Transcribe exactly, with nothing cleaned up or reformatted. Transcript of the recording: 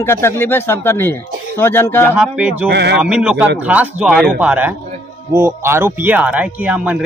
का तकलीफ है, सबका नहीं है। सौ जन का। यहाँ पे जो ग्रामीण लोग का खास जो आरोप आ रहा है, वो आरोप ये आ रहा है कि यहाँ।